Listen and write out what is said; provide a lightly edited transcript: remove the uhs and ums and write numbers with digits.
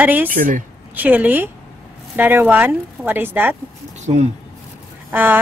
That is chili. Chili. The other one, what is that? Thum.